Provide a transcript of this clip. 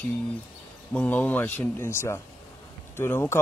Mun hau mashin ɗinsa. To da muka.